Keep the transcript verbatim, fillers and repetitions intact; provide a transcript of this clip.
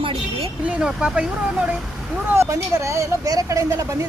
ಮಾಡಿದ್ವಿ. ಇಲ್ಲಿ ನೋಡಿ, ಪಾಪ ಇವರು ನೋಡಿ, ಇವರು ಬಂದಿದ್ದಾರೆ, ಎಲ್ಲ ಬೇರೆ ಕಡೆಯಿಂದೆಲ್ಲ ಬಂದಿದ್ದಾರೆ.